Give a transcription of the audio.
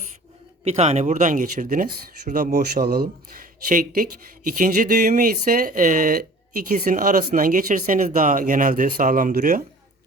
Bir tane buradan geçirdiniz. Şurada boş alalım. Çektik. İkinci düğümü ise ikisinin arasından geçirseniz daha genelde sağlam duruyor.